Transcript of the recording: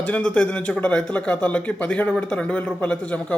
18వ తేదీ నుంచి కూడా రైతుల ఖాతాల్లోకి 17 విడత 2000 రూపాయలు అయితే జమ.